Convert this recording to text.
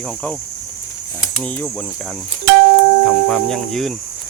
ของเขา นี่อยู่บนการ ทำความยั่งยืน